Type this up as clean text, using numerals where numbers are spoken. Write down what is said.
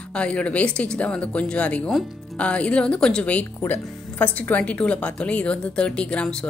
இதோட வேஸ்டேஜ் தான் வந்து கொஞ்சம் அதிகம். இதில் வந்து கொஞ்சம் வெயிட் கூட. ஃபஸ்ட்டு 22ல் பார்த்தோம்ல, இது வந்து 30 கிராம்ஸ்.